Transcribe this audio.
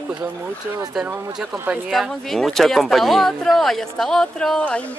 Pues son muchos, tenemos mucha compañía. Estamos viendo Mucha allá compañía. Está otro, allá está otro, hay